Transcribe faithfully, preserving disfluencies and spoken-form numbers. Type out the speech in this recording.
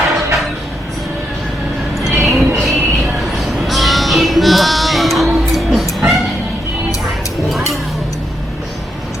หมดแล้ว